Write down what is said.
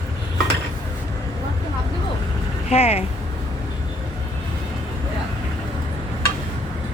হ্যাঁ।